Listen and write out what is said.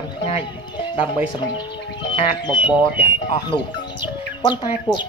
ថ្ងៃដើម្បីសម្អាតបបរទាំងអស់នោះ ប៉ុន្តែពួក